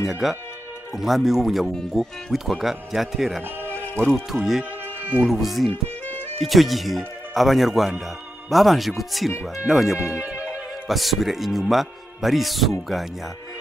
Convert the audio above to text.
Nyaga umwami w'Ubunyabungo witwaga Byaterana, wari utuye mu Buzindu. Icyo gihe Abanyarwanda babanje gutsindwa n'Abanyabungo, basubira inyuma barisuganya.